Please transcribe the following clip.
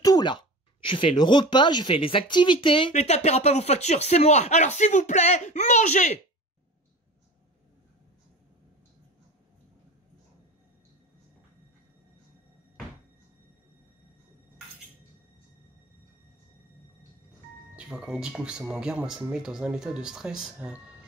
Tout là. Je fais le repas, je fais les activités. L'État paiera pas vos factures, c'est moi. Alors s'il vous plaît, mangez! Tu vois, quand il dit que nous sommes en guerre, moi ça me met dans un état de stress.